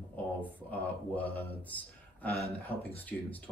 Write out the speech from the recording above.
Of words and helping students to